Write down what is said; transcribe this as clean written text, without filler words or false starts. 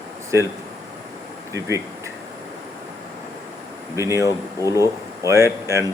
Self ট্রিপিট বিনিয়োগ wait and.